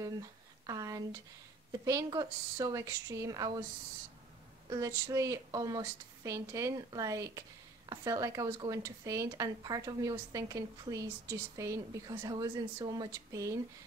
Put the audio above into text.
And the pain got so extreme, I was literally almost fainting. Like, I felt like I was going to faint, and part of me was thinking, please just faint, because I was in so much pain.